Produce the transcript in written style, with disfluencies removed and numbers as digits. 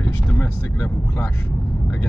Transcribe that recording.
British domestic level clash against.